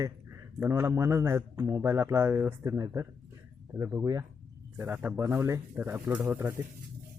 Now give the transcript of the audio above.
बनवायला मनच नाही होत, मोबाईल आपला व्यवस्थित नाही तर. तर बघूया, जर आता बनवले तर अपलोड होत राहतील.